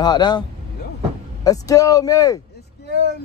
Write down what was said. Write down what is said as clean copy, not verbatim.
Hot down? Yeah. Excuse me. Excuse.